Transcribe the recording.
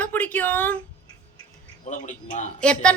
பிடிக்கும்? இவ்வளோ பிடிக்குமா? எத்தனை?